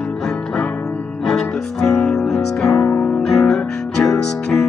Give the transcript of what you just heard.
Went wrong, but the feeling's gone, and I just can't.